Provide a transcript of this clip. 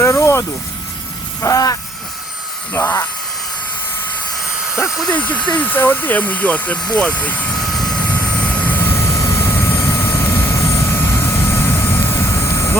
Природу. Та куди втекти від цього диму, Йосип Божий?